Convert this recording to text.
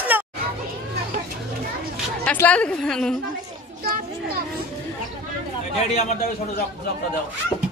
আসসালামু আলাইকুম। ড্যাডি আমার দাও, ছোট জগটা দাও।